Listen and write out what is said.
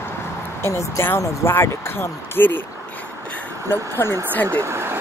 And it's down a ride to come get it. No pun intended.